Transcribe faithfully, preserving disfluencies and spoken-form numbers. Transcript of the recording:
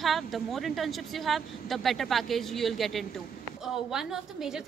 Have, the more internships you have, the better package you will get into. Uh, one of the major